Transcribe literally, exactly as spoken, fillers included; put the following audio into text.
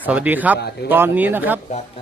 สวัสดีครับ ตอนนี้นะครับ